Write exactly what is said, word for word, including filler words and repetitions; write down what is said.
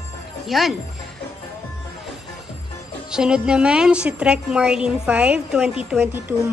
Yan. Sunod naman si Trek Marlin five twenty twenty-two.